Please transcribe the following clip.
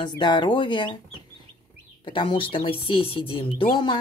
Здоровье, потому что мы все сидим дома.